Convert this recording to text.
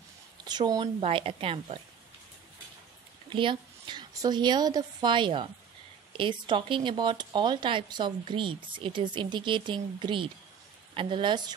thrown by a camper. Clear? So here the fire is talking about all types of greeds. It is indicating greed and the lust.